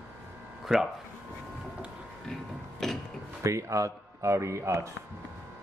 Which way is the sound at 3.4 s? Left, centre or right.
Right.